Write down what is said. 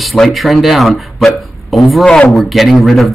Slight trend down, but overall we're getting rid of